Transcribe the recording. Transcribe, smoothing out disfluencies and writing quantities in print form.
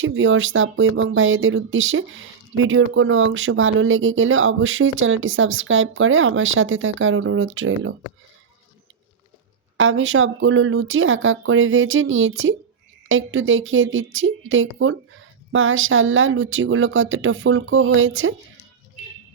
Viewers, আপু এবং ভাইয়াদের উদ্দেশ্যে ভিডিওর কোনো অংশ ভালো লেগে গেলে অবশ্যই চ্যানেলটি সাবস্ক্রাইব করে আমার সাথে থাকার অনুরোধ রইল। আমি সবগুলো লুচি এক এক করে ভেজে নিয়েছি, একটু দেখিয়ে দিচ্ছি। দেখুন মাশাআল্লাহ লুচিগুলো কতটা ফুলকো হয়েছে।